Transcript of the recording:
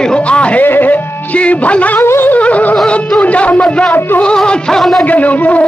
اهو آهي شي ڀلا تنهنجا مزا تو سان لڳن.